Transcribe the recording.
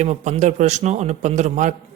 તેમાં 15 પ્રશ્નો અને 15 માર્ક.